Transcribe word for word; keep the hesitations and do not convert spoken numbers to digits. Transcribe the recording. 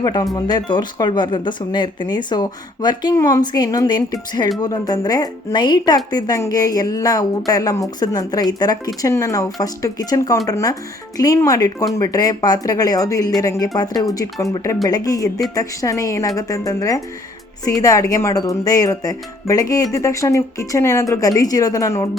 But ಅವ್ನ ಮುಂದೆ ತೋರಿಸ್ಕೊಳ್ಬಾರ್ದು ಅಂತ ಸುಮ್ಮನೆ ಇರ್ತೀನಿ. ಸೊ ವರ್ಕಿಂಗ್ ಮಾಮ್ಸ್ಗೆ ಇನ್ನೊಂದು ಏನು ಟಿಪ್ಸ್ ಹೇಳ್ಬೋದು ಅಂತಂದರೆ, ನೈಟ್ ಆಗ್ತಿದ್ದಂಗೆ ಎಲ್ಲ ಊಟ ಎಲ್ಲ ಮುಗಿಸಿದ ನಂತರ ಈ ಥರ ಕಿಚನ್ನ ನಾವು ಫಸ್ಟು ಕಿಚನ್ ಕೌಂಟ್ರನ್ನ ಕ್ಲೀನ್ ಮಾಡಿ ಇಟ್ಕೊಂಡ್ಬಿಟ್ರೆ, ಪಾತ್ರೆಗಳು ಯಾವುದು ಇಲ್ದಿರಂಗೆ ಪಾತ್ರೆ ಉಜ್ಜಿಟ್ಕೊಂಡ್ಬಿಟ್ರೆ, ಬೆಳಗ್ಗೆ ಎದ್ದಿದ ತಕ್ಷಣವೇ ಏನಾಗುತ್ತೆ ಅಂತಂದರೆ ಸೀದಾ ಅಡುಗೆ ಮಾಡೋದು ಒಂದೇ ಇರುತ್ತೆ. ಬೆಳಗ್ಗೆ ಎದ್ದಿದ ತಕ್ಷಣ ನೀವು ಕಿಚನ್ ಏನಾದರೂ ಗಲೀಜಿರೋದನ್ನು ನೋಡಿ.